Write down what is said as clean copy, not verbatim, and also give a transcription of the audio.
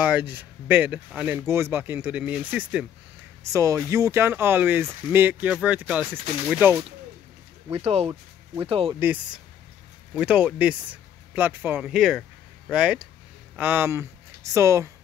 Large bed and then goes back into the main system. So you can always make your vertical system without this platform here, right? So